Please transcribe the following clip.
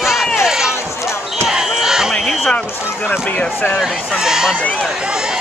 I mean, he's obviously going to be a Saturday, Sunday, Monday type of dude.